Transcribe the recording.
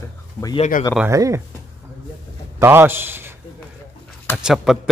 भैया क्या कर रहा है? ताश। अच्छा पत्ते।